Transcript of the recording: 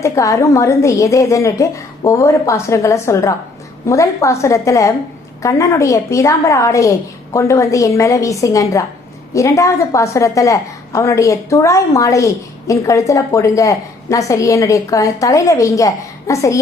அருமருந்து எது எதுன்னுட்டு ஒவ்வொரு பாசுரங்களை சொல்கிறான். முதல் பாசுரத்தில் கண்ணனுடைய பீதாம்பர ஆடையை கொண்டு வந்து என் மேலே வீசுங்கன்றா. இரண்டாவது பாசுரத்தில் அவனுடைய துழாய் மாலையை என் கழுத்தில் போடுங்க, நான் சரி என்னுடைய தலையில் வைங்க, நான் சரியா.